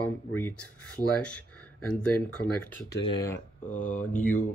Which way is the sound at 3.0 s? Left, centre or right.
Centre.